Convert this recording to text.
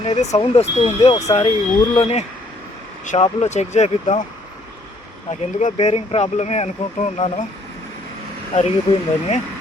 అనేది సౌండ్ వస్తూ ఉంది. ఒకసారి ఈ ఊర్లోనే షాపులో చెక్ చేపిద్దాం. నాకు ఎందుకో బేరింగ్ ప్రాబ్లమే అనుకుంటూ ఉన్నాను, అరిగిపోయిందని.